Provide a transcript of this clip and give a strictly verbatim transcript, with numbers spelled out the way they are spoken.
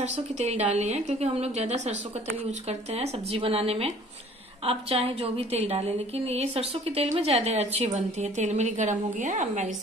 सरसों की तेल डालनी है क्योंकि हम लोग ज़्यादा सरसों का तेल यूज करते हैं सब्जी बनाने में। आप चाहे जो भी तेल डालें, लेकिन ये सरसों के तेल में ज़्यादा अच्छी बनती है। तेल मेरी गर्म हो गया है, अब मैं इस।